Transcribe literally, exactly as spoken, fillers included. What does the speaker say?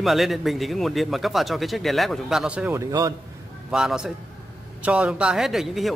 Mà lên điện bình thì cái nguồn điện mà cấp vào cho cái chiếc đèn led của chúng ta nó sẽ ổn định hơn và nó sẽ cho chúng ta hết được những cái hiệu.